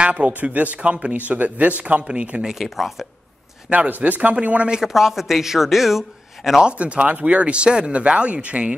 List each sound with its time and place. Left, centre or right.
0.0 s speech: right
0.7 s speech: right
2.6 s a man's voice: centre
3.7 s speech: right
4.6 s a man's voice: centre
6.6 s speech: right